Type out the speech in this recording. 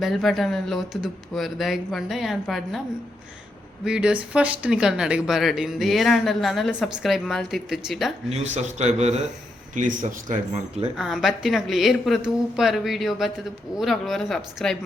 Bell button ಎಲ್ಲ ಒತ್ತುದುಪ್ಪುವರ್. ದಾಯೆಗ್ ಪಂಡ ಯಾನ್ ಪಾಡ್ನ ವೀಡಿಯೋಸ್ ಫಸ್ಟ್ ನಿಕಲ್ ನಡೆಗ್ ಬರಡಿಂದು. ಏರಾಂಡಲ್ ನನಲ subscribe ಮಲ್ತಿತ್ತಿಚಿಡ. New subscriber, please subscribe ಮಲ್ಪಲೆ. ಬತ್ತಿನಕ್ಲು air ಪೂರ ತೂಪರ್ ವೀಡಿಯೋ ಬತ್ತದ ಪೂರ ಅಕ್ಲು ಸಬ್ಸ್ಕ್ರೈಬ್.